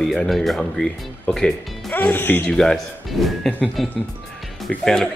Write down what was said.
I know you're hungry. Okay, I'm gonna feed you guys. Big fan of